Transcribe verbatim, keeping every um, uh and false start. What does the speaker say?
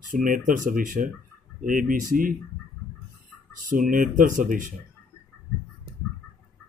शून्येतर सदिश है, A B C शून्येतर सदिश है।